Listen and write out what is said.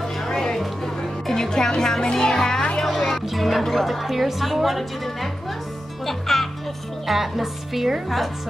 Can you count how many you have? Do you remember what the clear's for? Do you want to do the necklace? The atmosphere. Atmosphere. That's